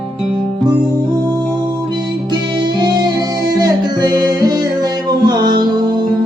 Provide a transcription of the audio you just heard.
ပူပြင်းကဲတဲ့ကလေးလေးဘဝကို။